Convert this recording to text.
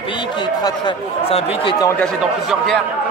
Pays qui est très, très, c'est un pays qui a été engagé dans plusieurs guerres.